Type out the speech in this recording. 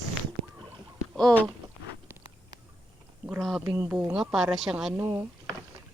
Oh. Grabing bunga, para siyang ano.